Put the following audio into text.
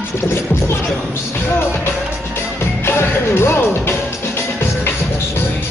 Second round.